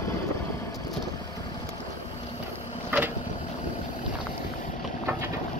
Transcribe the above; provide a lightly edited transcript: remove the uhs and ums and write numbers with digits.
(no speech)